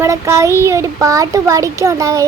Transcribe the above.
നമ്മുടെ കൈ ഒരു പാട്ട് പാടിക്കൊണ്ടാ.